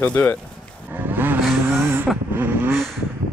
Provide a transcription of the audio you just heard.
He'll do it.